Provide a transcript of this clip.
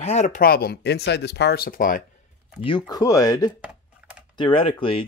Had a problem inside this power supply, you could theoretically